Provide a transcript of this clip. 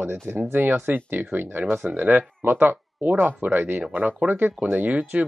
ね、全然安いっていう風になりますんでね。また、オラフライでいいのかな。これ結構ね、YouTube